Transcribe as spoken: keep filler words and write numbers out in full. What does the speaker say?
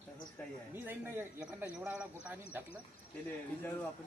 तसंच काही आहे. मी जाईन ना, एखादा एवढा एवढा गोटा आणि ढकलं. त्याले विचारू आपण.